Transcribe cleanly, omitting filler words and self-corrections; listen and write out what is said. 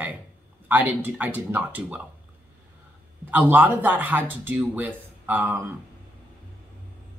I did not do well. A lot of that had to do with